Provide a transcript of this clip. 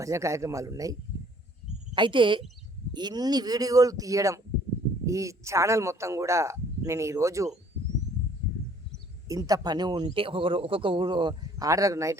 భజన కార్యక్రమాలు ఉన్నాయి. అయితే ఇన్ని వీడియోలు తీయడం, ఈ ఛానల్ మొత్తం కూడా నేను ఈరోజు ఇంత పని ఉంటే ఒక్కొక్క ఊరు ఆర్డర్ నైట్.